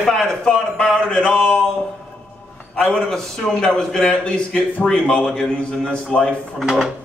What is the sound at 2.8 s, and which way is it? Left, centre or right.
A man's voice, centre.